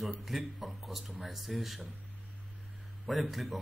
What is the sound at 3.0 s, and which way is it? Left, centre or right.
Speech, centre.